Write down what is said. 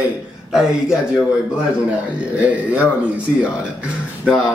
Hey, you got your boy blushing out here. Hey, y'all don't need to see all that. Nah.